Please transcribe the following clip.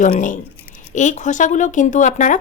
নেই। এই খোসাগুলো কিন্তু আপনারা